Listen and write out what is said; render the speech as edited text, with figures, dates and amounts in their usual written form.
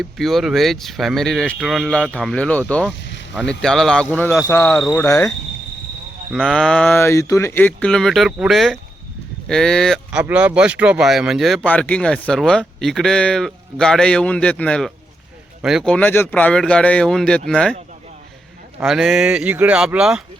Pure veg family रेस्टॉरंटला थांबलेलो होतो आणि त्याला लागूनच असा रोड आहे ना. इथून 1 किलोमीटर पुढे आपला बस स्टॉप आहे, म्हणजे पार्किंग आहे सर्व. इकडे गाड्या येऊन देत नाही, म्हणजे कोणाच्याच प्रायव्हेट गाड्या येऊन देत नाही. आणि इकडे आपला.